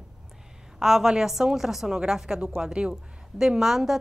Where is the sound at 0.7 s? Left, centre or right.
Centre.